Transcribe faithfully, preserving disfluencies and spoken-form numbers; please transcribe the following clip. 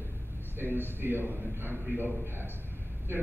Stainless steel and the concrete overpass. They're